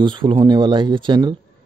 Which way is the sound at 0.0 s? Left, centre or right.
Centre.